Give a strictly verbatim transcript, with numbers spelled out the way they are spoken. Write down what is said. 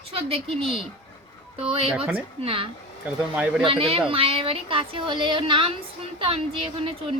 বছর দেখিনি তো এই দেখোনি? বছর না। কেন, তোমার মায়ের বাড়ি মানে আপনাদের দাও? মায়ের বাড়ি কাছে হলেও নাম শুনতাম যে ওখানে চণ্ডী।